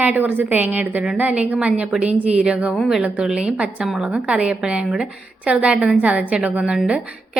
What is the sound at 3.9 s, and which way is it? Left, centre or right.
A woman's voice, centre.